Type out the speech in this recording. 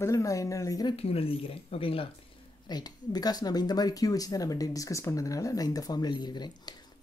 பதில் நான் என்ன எழுதிக்கிறேன்? க்யூன்னு எழுதிக்கிறேன். ஓகேங்களா? ரைட். Because நம்ம இந்த மாதிரி க்யூ வச்சு தான் நம்ம டிஸ்கஸ் பண்ணதுனால நான் இந்த ஃபார்மில் எழுதியிருக்கிறேன்.